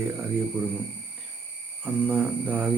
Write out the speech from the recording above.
അറിയപ്പെടുന്നു. അന്ന്.